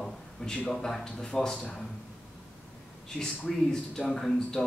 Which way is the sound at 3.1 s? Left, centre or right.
Centre.